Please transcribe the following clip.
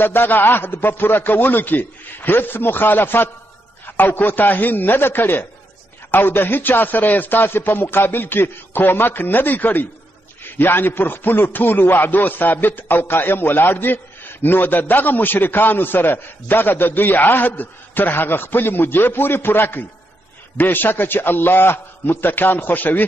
دغه عهد په پوره کولو کې هیڅ مخالفت او کوتاهي نه ده کړې او د هیچا سره یې ستاسې په مقابل کې کومک نه دی کړی، یعنی پر خپلو ټولو وعدو ثابت او قائم ولاړ دي، نو د دغه مشرکانو سره دغه د دوی عهد تر هغه خپلې مودې پورې پوره کړئ. بېشکه چې الله متقیان خوښوي.